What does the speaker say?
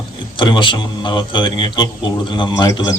ഇത്രയും വർഷം ഉണ്ടാവാത്ത അതിനേക്കാൾ കൂടുതൽ നന്നായിട്ട് തന്നെ.